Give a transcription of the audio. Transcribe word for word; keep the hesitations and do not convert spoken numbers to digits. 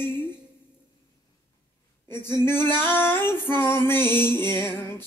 It's a new life for me, yeah.